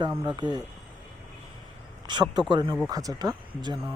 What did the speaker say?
আমরাকে শক্ত করে নেব খাঁচাটা, যেন।